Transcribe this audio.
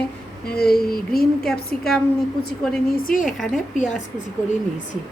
এই green capsicum কুচি করে নিয়েছি, এখানে পেঁয়াজ কুচি করে নিয়েছি।